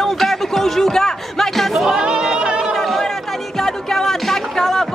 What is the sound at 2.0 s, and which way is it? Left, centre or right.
Speech, centre.